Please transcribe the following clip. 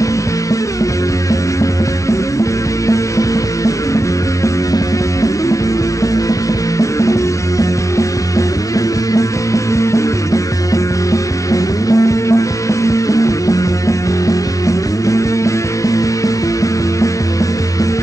(no speech)